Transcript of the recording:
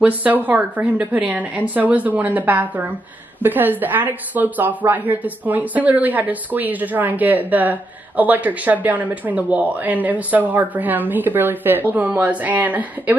Was so hard for him to put in, and so was the one in the bathroom, because the attic slopes off right here at this point. So he literally had to squeeze to try and get the electric shoved down in between the wall, and it was so hard for him. He could barely fit. The old one was, and it